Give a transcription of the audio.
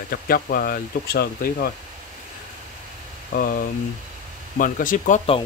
Chóc chóc chút sơn tí thôi. Mình có ship code toàn.